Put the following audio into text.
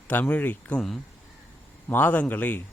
தமிழிக்கும் மாதங்களை.